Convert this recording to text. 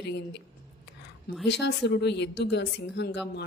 జరిగింది. మహిషాసురుడు ఎద్దుగా, సింహంగా.